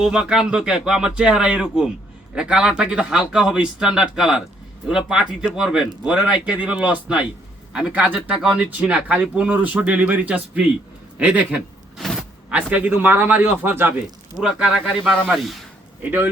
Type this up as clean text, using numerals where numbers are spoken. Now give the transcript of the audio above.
বৌমা কান্দো কে? কয় আমার চেহারা এরকম। এটা কালারটা কিন্তু হালকা হবে, স্ট্যান্ডার্ড কালার। এগুলো পার্টিতে পরবেন, ঘরে রাখিয়ে দিবেন, লস নাই। আমি কাজের টাকাও নিচ্ছি না, খালি 1500 delivery charge free. এই দেখেন, আজকে কিন্তু মারামারি অফার যাবে, পুরা কারাকারি মারামারি। এটা।